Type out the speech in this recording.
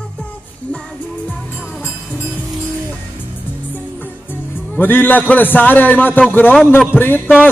Vodilna kolesarja imata ogromno prednost.